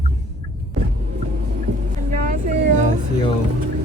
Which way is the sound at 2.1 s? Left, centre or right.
Right.